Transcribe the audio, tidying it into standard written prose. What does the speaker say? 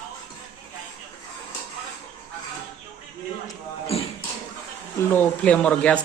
Low फ्लेमवर gas.